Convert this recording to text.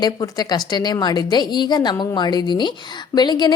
ಪೂರ್ತಕ್ಕೆ ಅಷ್ಟೇ ಮಾಡಿದ್ದೆ. ಈಗ ನಮಗೆ ಮಾಡಿದ್ದೀನಿ. ಬೆಳಿಗ್ಗೆನೆ.